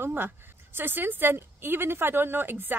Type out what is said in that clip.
Ummah. So since then, even if I don't know exactly